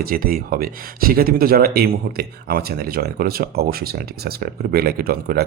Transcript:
যেতেই হবে। শিক্ষার্থীবৃন্দ, যারা এই মুহূর্তে আমার চ্যানেলে জয়েন করেছো, অবশ্যই চ্যানেলটিকে সাবস্ক্রাইব করে বেল আইকনটি অন করে।